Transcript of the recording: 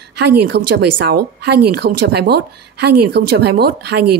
2016, 2021, 2021, 2022.